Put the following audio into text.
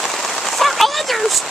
For others.